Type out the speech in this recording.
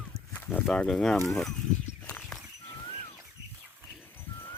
หน้าตาก็งามครับ